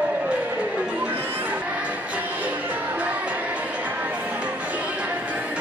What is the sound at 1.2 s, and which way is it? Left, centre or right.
Crowd, right.